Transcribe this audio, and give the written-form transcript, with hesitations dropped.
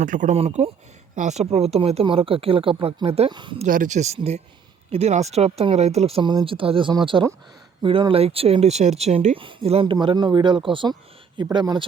కూడా మనకు రాష్ట్ర ప్రభుత్వం అయితే మరొక కీలక ప్రకటన అయితే జారీ చేసింది. ఇది రాష్ట్ర వ్యాప్తంగా రైతులకు సంబంధించి తాజా సమాచారం. వీడియోను లైక్ చేయండి, షేర్ చేయండి. ఇలాంటి మరెన్నో వీడియోల కోసం ఇప్పుడే మన